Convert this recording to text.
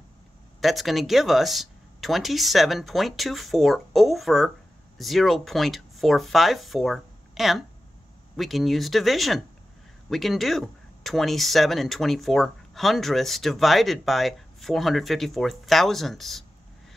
That's going to give us 27.24 over 0.454, and we can use division. We can do 27 and 24 hundredths divided by 454 thousandths.